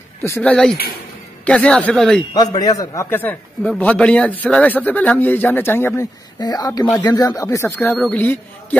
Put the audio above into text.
तो शिवराज भाई कैसे हैं आप? शिवराज भाई बस बढ़िया सर, आप कैसे हैं? बहुत बढ़िया। शिवराज भाई सबसे पहले हम ये जानना चाहेंगे अपने आपके माध्यम से अपने सब्सक्राइबरों के लिए कि।